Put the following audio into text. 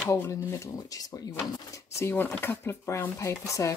Hole in the middle, which is what you want. So you want a couple of brown paper circles.